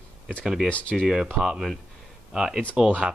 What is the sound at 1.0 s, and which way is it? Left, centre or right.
Speech, centre.